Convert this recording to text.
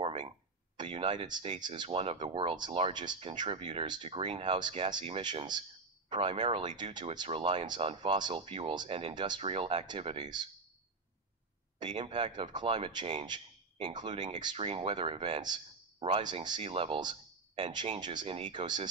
Warming, the United States is one of the world's largest contributors to greenhouse gas emissions, primarily due to its reliance on fossil fuels and industrial activities. The impact of climate change, including extreme weather events, rising sea levels, and changes in ecosystems.